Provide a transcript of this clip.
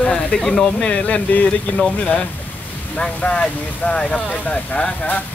ได้กินนมนี่เล่นดีได้กินนมนี่นะ นั่งได้ยืนได้ครับเต้นได้ขาขา